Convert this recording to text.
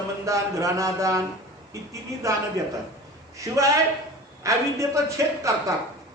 गमनदान, घ्राणादान ही तिन्ही दानं देतात. शिवाय अविद्येचा छेद करतात.